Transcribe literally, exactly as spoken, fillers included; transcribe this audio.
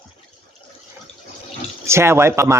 แช่ไว้ประมาณ